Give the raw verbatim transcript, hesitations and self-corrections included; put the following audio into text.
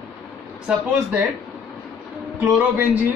Suppose that chlorobenzene.